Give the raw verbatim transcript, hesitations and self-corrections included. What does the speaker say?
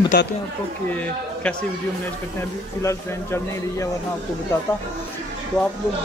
बताते हैं आपको कि कैसे वीडियो मैनेज करते हैं। अभी फ़िलहाल ट्रेन चल नहीं रही है, वरना आपको बताता। तो आप लोग।